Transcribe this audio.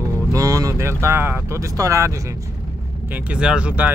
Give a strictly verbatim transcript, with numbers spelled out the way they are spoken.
O dono dele tá todo estourado, gente. Quem quiser ajudar.